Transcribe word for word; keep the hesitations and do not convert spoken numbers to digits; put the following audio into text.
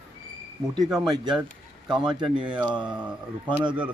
मोठी कामं आहेत, ज्या कामाच्या नि रूपानं जर.